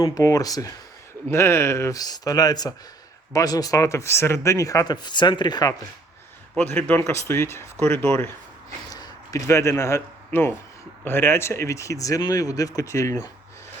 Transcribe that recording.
Поверсі. Не вставляється. Бажано ставити всередині хати, в центрі хати. От гребенка стоїть в коридорі. Підведена, ну, гаряча і відхід зимної води в котельню.